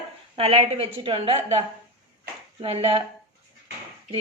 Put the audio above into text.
നല്ലതായിട്ട് വെച്ചിട്ടുണ്ട്. ഇതാ നല്ല.